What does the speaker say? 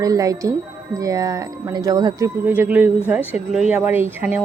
Lighting, যে মানে জগদ্ধাত্রী পুজোয় যেগুলো ইউজ হয় সেগুলোই আবার এইখানেও।